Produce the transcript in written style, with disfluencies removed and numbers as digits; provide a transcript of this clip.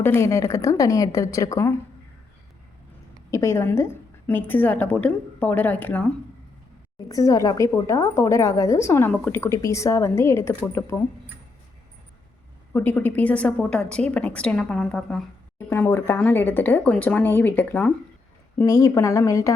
லேயரில் இருக்கிறதும் தனியாக எடுத்து வச்சுருக்கோம். இப்போ இதை வந்து மிக்ஸி ஜாரில் போட்டு பவுடர் ஆக்கிக்கலாம். மிக்ஸி ஜாரில் அப்படியே போட்டால் பவுடர் ஆகாது. ஸோ நம்ம குட்டி குட்டி பீஸாக வந்து எடுத்து போட்டுப்போம். குட்டி குட்டி பீசஸாக போட்டாச்சு. இப்போ நெக்ஸ்ட் என்ன பண்ணலான்னு பார்க்கலாம். இப்போ நம்ம ஒரு பேனல் எடுத்துகிட்டு கொஞ்சமாக நெய் விட்டுக்கலாம். நெய் இப்போ நல்லா மெல்ட்.